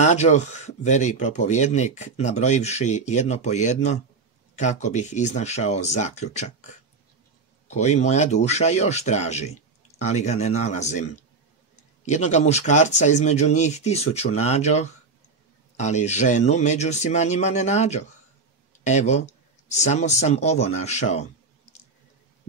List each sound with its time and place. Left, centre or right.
0.0 s speech: centre
12.1 s speech: centre